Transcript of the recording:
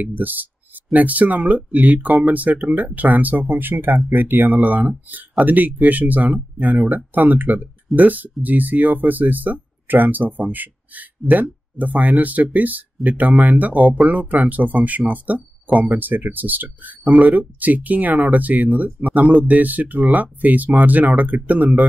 This. Next നമ്മൾ lead കോമ്പൻസേറ്ററിന്റെ transfer function calculate ചെയ്യുക എന്നുള്ളതാണ്. അതിന്റെ ഇക്വേഷൻസ് ആണ് ഞാനിവിടെ തന്നിട്ടുള്ളത്. This GC of S is the transfer function. Then the final step is determine the open loop transfer function of the compensated system. നമ്മളൊരു checking ആണ് അവിടെ ചെയ്യുന്നത്. നമ്മൾ ഉദ്ദേശിച്ചിട്ടുള്ള ഫേസ് മാർജിൻ അവിടെ കിട്ടുന്നുണ്ടോ.